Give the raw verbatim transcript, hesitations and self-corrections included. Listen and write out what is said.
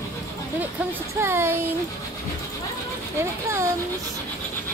Here it comes the train. Here it comes.